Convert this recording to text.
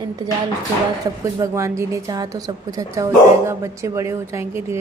इंतज़ार। उसके बाद सब कुछ भगवान जी ने चाहा तो सब कुछ अच्छा हो जाएगा, बच्चे बड़े हो जाएंगे धीरे।